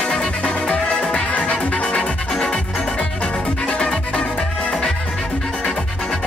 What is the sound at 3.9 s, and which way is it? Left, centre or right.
Music, left.